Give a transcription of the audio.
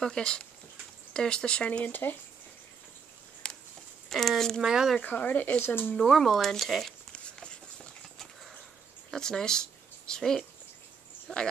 Focus. There's the shiny Entei. And my other card is a normal Entei. That's nice. Sweet. I